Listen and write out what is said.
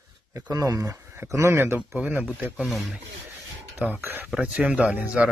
Економно. Економія повинна бути економною. Так, працюємо далі. Зараз.